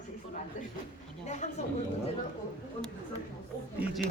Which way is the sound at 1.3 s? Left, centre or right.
Left.